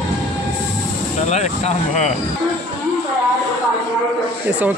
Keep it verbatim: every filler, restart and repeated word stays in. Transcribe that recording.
चला एक काम है। ये सब।